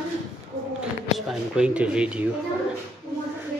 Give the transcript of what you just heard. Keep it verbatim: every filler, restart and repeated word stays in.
So I'm going to read you.